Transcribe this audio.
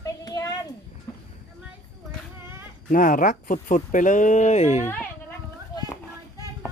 ไปเรียน น่ารักฝุดๆไปเลย เลยน่ารัก